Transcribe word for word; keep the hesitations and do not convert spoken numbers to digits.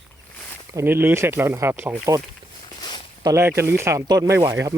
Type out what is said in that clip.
ตอนนี้รื้อเสร็จแล้วนะครับสองต้น ตอนแรกจะรื้อสามต้นไม่ไหวครับ